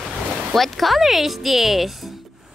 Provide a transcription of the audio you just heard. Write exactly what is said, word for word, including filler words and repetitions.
What color is this?